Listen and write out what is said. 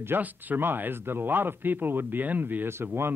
Just surmised that a lot of people would be envious of one